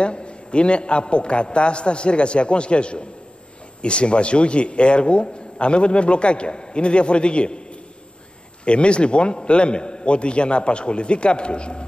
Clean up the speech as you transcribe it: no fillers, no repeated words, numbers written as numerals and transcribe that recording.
Είναι αποκατάσταση εργασιακών σχέσεων. Οι συμβασιούχοι έργου αμείβονται με μπλοκάκια. Είναι διαφορετικοί. Εμείς λοιπόν λέμε ότι για να απασχοληθεί κάποιος